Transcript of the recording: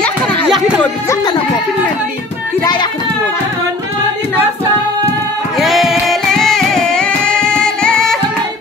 Yàq na vidéo bi, yàq na ko. Filmé bi kii daa yàq vidéo bi.